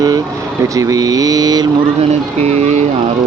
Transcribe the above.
வெற்றிவேல் முருகனுக்கு.